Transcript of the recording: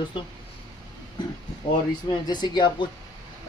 दोस्तों। और इसमें जैसे कि आपको।